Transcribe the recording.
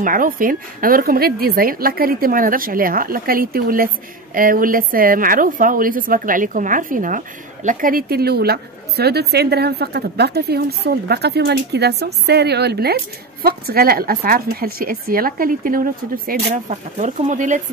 معروفين. نوريكم غير ال design، la qualité ما نهضرش عليها، la qualité ولات معروفة، وليتو تبارك الله عليكم عارفينها. La qualité الأولى 99 درهم فقط، باقي فيهم ال solde، باقي فيهم la liquidation. سارعوا البنات فوقت غلاء الأسعار في محل شي آسيا. La qualité الأولى 99 درهم فقط. نوريكم موديلات.